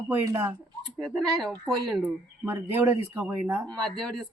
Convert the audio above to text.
పోయిండా? పెద్ద నాయన పోయిండు. మరి దేవుడే తీసుకుపోయిండా? మా దేవుడు.